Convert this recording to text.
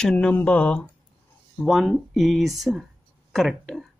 Option number 1 is correct.